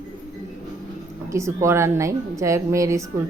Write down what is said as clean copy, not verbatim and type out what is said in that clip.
কিছু করার নাই। যাই হোক, মেয়ের স্কুল।